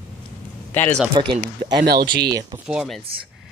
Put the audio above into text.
That is a freaking MLG performance.